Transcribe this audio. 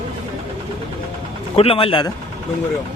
कुठला माल दादा? डोंगरगाव.